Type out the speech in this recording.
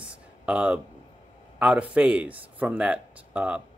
Out of phase from that.